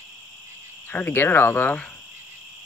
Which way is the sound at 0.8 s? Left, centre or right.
Left.